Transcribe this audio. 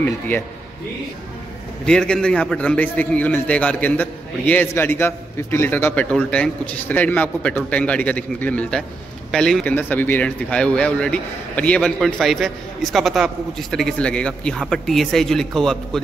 मिलती है। रियर के अंदर यहाँ पर ड्रम ब्रेक्स देखने के लिए मिलते हैं कार के अंदर। और ये है इस गाड़ी का 50 लीटर का पेट्रोल टैंक। कुछ इस साइड में आपको पेट्रोल टैंक गाड़ी का देखने के लिए मिलता है। पहले ही के अंदर सभी वेरिएंट्स दिखाए हुए हैं ऑलरेडी, पर ये 1.5 है। इसका पता आपको कुछ इस तरीके से लगेगा कि यहाँ पर TSI जो लिखा हुआ आपको।